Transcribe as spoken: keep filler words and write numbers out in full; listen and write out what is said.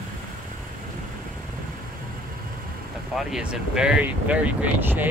The body is in very, very great shape.